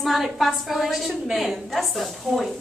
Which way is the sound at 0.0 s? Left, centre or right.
Centre.